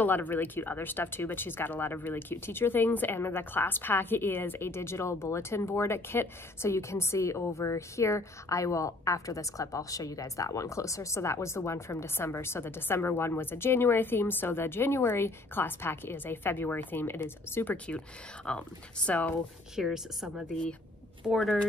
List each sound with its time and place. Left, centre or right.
0.0 s a woman's voice: left
17.8 s speech: centre
19.7 s a woman's voice: centre